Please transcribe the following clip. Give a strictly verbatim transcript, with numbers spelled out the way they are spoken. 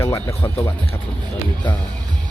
จังหวัดนครสวรรค์นะครับผมตอนนี้ก็